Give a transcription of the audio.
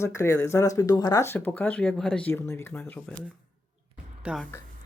Закрили. Зараз піду в гараж і покажу, як в гаражі воно вікно зробили. Так.